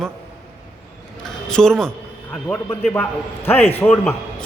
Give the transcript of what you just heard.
16માં. આ નોટબંધી થઈ 16માં.